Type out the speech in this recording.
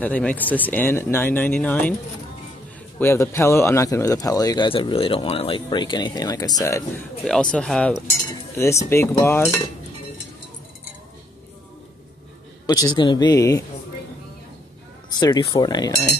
They mix this in, $9.99. We have the pillow. I'm not going to move the pillow, you guys. I really don't want to like break anything, like I said. We also have this big vase, which is going to be $34.99.